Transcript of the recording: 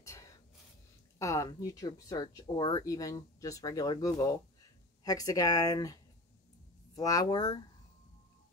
YouTube search or even just regular Google hexagon flower.